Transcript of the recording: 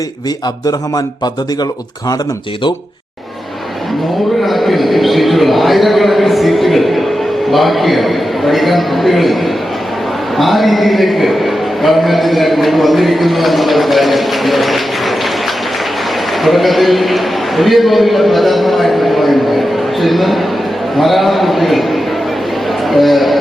V Abdurahman പദ്ധതികൾ ഉദ്ഘാടനം ചെയ്തു. നൂറുകണക്കിന് സീറ്റുകൾ, ആയിരക്കണക്കിന് സീറ്റുകൾ ബാക്കിയാണ്, പഠിക്കാൻ കുട്ടികളില്ല. ആ രീതിയിലേക്ക് ഗവൺമെന്റ് ഇതിനെ കൊണ്ടുവന്നിരിക്കുന്നു എന്നുള്ള കാര്യം ഈ അവസരത്തിൽ തുടക്കത്തിൽ വലിയ തോതിലുള്ള പ്രചാരണമായിട്ട് ഉണ്ടായി. പക്ഷെ ഇന്ന് ധാരാളം കുട്ടികൾ.